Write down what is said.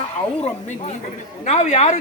ಅವರೊಮ್ಮೆ ನೀವೊಮ್ಮೆ. ನಾವು ಯಾರು?